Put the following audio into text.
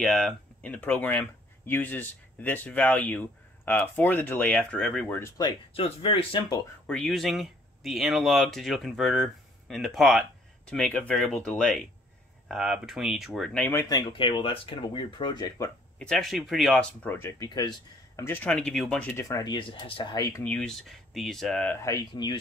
In the program uses this value for the delay after every word is played. So it's very simple. We're using the analog digital converter in the pot to make a variable delay between each word. Now you might think, okay, well that's kind of a weird project, but it's actually a pretty awesome project because I'm just trying to give you a bunch of different ideas as to how you can use these,